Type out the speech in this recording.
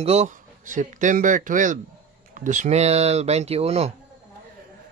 Linggo, September 12, 2021.